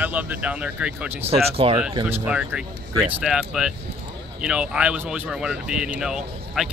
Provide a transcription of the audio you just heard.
I loved it down there. Great coaching staff. Coach Clark. Coach Clark, great staff. But, you know, I was always where I wanted to be, and, you know, I